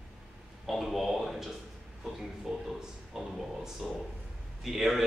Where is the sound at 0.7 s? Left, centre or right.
Centre.